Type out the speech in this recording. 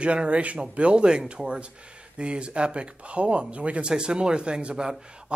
Generational building towards these epic poems. And we can say similar things about